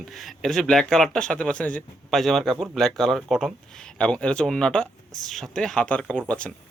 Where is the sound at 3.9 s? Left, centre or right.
Left.